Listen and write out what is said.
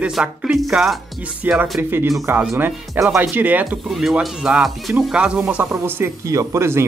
Clicar e, se ela preferir no caso, né, ela vai direto pro meu WhatsApp, que no caso eu vou mostrar para você aqui, ó. Por exemplo,